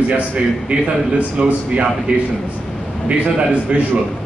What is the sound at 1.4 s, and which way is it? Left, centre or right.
A man's voice, right.